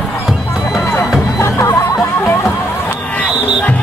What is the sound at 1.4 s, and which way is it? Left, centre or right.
Music, left.